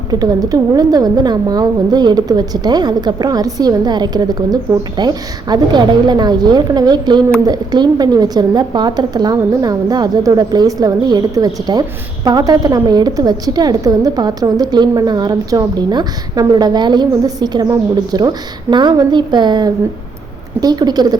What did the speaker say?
சாப்பிட்டுட்டு வந்துட்டு உளுந்தை வந்து நான் மாவை வந்து எடுத்து வச்சுட்டேன். அதுக்கப்புறம் அரிசியை வந்து அரைக்கிறதுக்கு வந்து போட்டுட்டேன். அதுக்கு இடையில நான் ஏற்கனவே க்ளீன் பண்ணி வச்சுருந்த பாத்திரத்தெல்லாம் வந்து நான் வந்து அதோட பிளேஸில் வந்து எடுத்து வச்சுட்டேன். பாத்திரத்தை நம்ம எடுத்து வச்சுட்டு அடுத்து வந்து பாத்திரம் வந்து க்ளீன் பண்ண ஆரம்பித்தோம் அப்படின்னா நம்மளோட வேலையும் வந்து சீக்கிரமாக முடிஞ்சிடும். நான் வந்து இப்போ டீ குடிக்கிறதுக்கு.